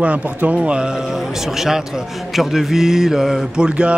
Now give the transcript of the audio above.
Important sur Chartres, Cœur de Ville, Polga.